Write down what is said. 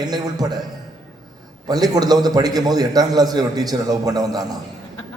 என்னை உள்பட பள்ளிக்கூடத்தில் வந்து படிக்கும் போது 8ஆம் கிளாஸ்லேயே ஒரு டீச்சரை லவ் பண்ண வந்தானா.